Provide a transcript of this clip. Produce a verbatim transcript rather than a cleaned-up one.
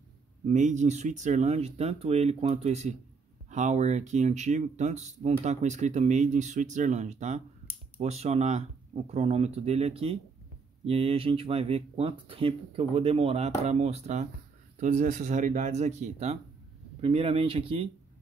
Made in Switzerland, tanto ele quanto esse Heuer aqui antigo, tantos vão estar com a escrita Made in Switzerland, tá? Vou acionar o cronômetro dele aqui e aí a gente vai ver quanto tempo que eu vou demorar para mostrar todas essas raridades aqui, tá? Primeiramente aqui,